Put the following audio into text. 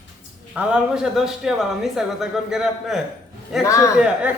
হালাল পয়সা 10 টাকা বালা, মিছা কথা কোন করে আপনি? 100 টাকা।